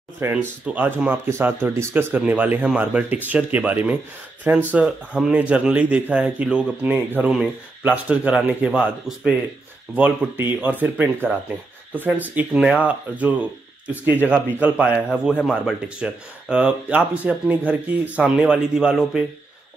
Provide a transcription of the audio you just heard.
Friends, तो आज हम आपके साथ डिस्कस करने वाले हैं मार्बल टेक्सचर के बारे में। फ्रेंड्स, हमने जनरली देखा है कि लोग अपने घरों में प्लास्टर कराने के बाद उस पर वॉल पुट्टी और फिर पेंट कराते हैं। तो फ्रेंड्स, एक नया जो इसकी जगह विकल्प आया है वो है मार्बल टेक्सचर। आप इसे अपने घर की सामने वाली दीवारों पे।